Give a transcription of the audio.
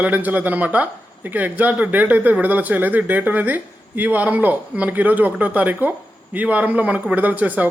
వెల్లడించలేదన్నమాట. ఇక exact date అయితే విడుదల చేయలేదు. ఈ డేట్ అనేది ఈ వారంలో మనకి ఈరోజు 1వ తారీఖు, ఈ వారంలో మనకు విడుదల చేసే.